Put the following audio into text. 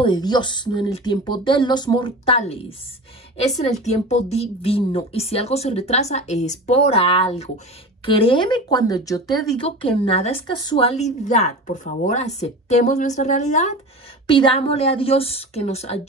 De Dios, no en el tiempo de los mortales. Es en el tiempo divino. Y si algo se retrasa, es por algo. Créeme cuando yo te digo que nada es casualidad. Por favor, aceptemos nuestra realidad. Pidámosle a Dios que nos ayude.